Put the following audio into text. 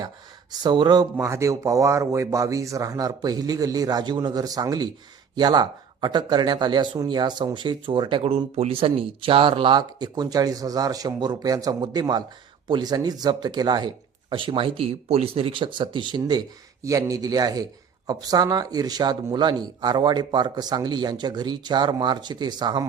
सौरभ महादेव पवार, वय 22, राहणार पहिली गल्ली, राजीवनगर, सांगली याला अटक करण्यात आली असून या संशयित चोरट्याकडून पोलिसांनी 4,39,100 रुपयांचा मुद्देमाल पोलिसांनी जप्त केला आहे, अशी माहिती पोलीस निरीक्षक सतीश शिंदे यांनी दिली आहे. अफसाना इर्शाद मुलानी, आरवाडे पार्क, सांगली यांच्या घरी 4 मार्च ते 6.